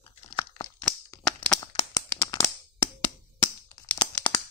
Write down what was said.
(no speech)